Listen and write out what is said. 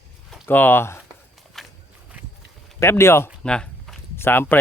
ก็ แป๊บเดียวนะสามแปล